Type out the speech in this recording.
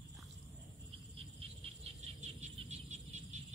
(no speech)